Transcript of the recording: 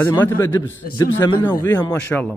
هذه ما تبى دبس، دبسه منها وفيها ما شاء الله.